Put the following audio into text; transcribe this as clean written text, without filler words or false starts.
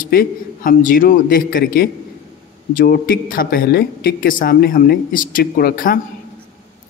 पर हम जीरो देख करके जो टिक था पहले, टिक के सामने हमने इस टिक को रखा।